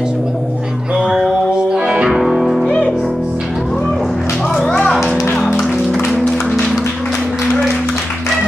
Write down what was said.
No. All right.